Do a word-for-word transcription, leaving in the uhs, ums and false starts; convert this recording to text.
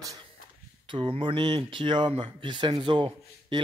To Moni, Guillaume, Vincenzo.